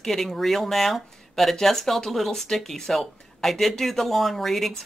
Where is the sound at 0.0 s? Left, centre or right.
Centre.